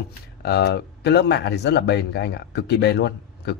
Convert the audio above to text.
Cái lớp mạ thì rất là bền các anh ạ, cực kỳ bền luôn, cực.